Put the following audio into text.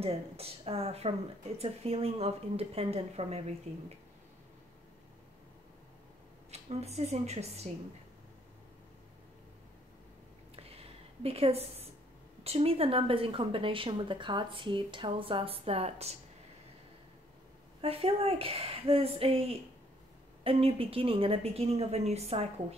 It's a feeling of independent from everything. And this is interesting because to me the numbers in combination with the cards here tells us that I feel like there's a new beginning and a beginning of a new cycle.